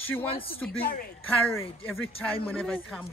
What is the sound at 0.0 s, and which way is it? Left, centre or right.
Speech, centre.